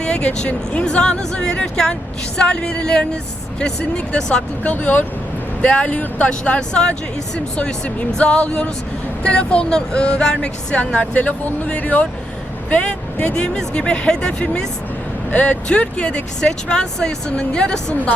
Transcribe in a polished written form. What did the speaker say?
Geçin. İmzanızı verirken kişisel verileriniz kesinlikle saklı kalıyor. Değerli yurttaşlar, sadece isim soyisim imza alıyoruz. Telefonla vermek isteyenler telefonunu veriyor. Ve dediğimiz gibi hedefimiz Türkiye'deki seçmen sayısının yarısından